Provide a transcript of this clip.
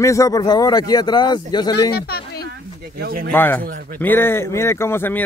Permiso, por favor, aquí atrás, Jocelyn. Vaya, mire, mire cómo se mira.